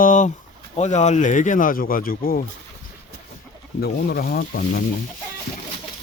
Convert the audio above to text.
어제 알 4개 놔줘가지고, 근데 오늘은 하나도 안 났네.